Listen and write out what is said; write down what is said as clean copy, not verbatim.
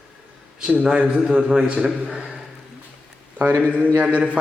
Şimdi dairemizin tanıtımına geçelim. Dairemizin yerleri